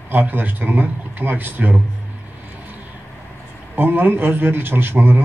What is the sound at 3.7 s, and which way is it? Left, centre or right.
Speech, right.